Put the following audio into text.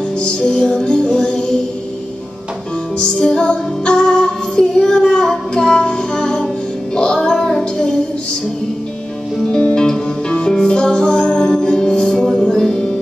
It's the only way. Still, I feel like I had more to say. Fall forward.